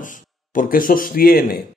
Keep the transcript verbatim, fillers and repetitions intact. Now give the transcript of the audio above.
porque sostiene.